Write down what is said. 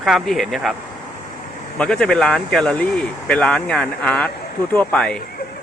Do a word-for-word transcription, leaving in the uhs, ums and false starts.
ข้ามที่เห็นเนี่ยครับ มันก็จะเป็นร้านแกลเลอรี่ เป็นร้านงาน art ทั่ว ๆ ไป